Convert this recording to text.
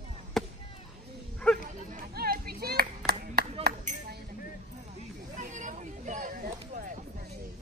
All right, 3-2.